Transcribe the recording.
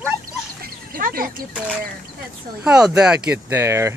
How'd that get there? That's silly. How'd that get there?